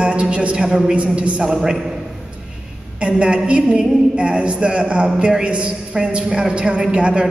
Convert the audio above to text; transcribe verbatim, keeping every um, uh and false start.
To just have a reason to celebrate. And that evening, as the uh, various friends from out of town had gathered,